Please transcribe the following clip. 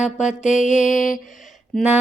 ಗಣಪತಯೇ.